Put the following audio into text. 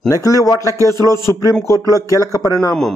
నకిలీ ఓట్ల కేసులో సుప్రీంకోర్టులో కీలక పరిణామం.